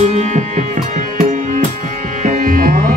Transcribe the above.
(no speech)